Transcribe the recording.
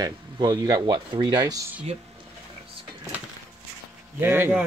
Well, you got what, 3 dice? Yep. That's good. Yeah, I got.